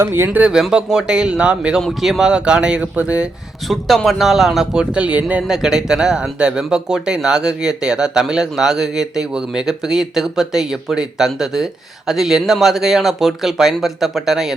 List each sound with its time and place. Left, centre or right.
0.0 s speech: right
0.3 s speech: centre
3.7 s speech: centre
5.4 s speech: centre